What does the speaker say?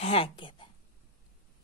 هكذا.